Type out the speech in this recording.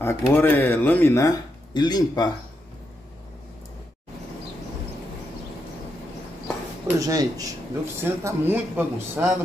Agora é laminar e limpar. Oi, gente, minha oficina tá muito bagunçada,